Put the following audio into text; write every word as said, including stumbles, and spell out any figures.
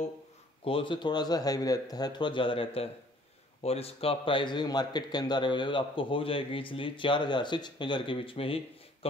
गोल से थोड़ा सा हैवी रहता है, थोड़ा ज़्यादा रहता है। और इसका प्राइसिंग मार्केट के अंदर अवेलेबल आपको हो जाएगी इसलिए चार हज़ार से छः हज़ार के बीच में ही।